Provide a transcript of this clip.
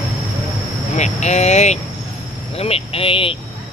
Mẹ ơi, mẹ ơi.